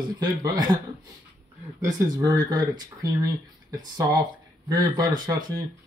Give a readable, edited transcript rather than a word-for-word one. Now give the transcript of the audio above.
As a kid, but this is very good. It's creamy, it's soft, very butterscotchy.